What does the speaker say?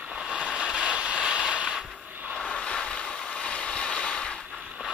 (no speech)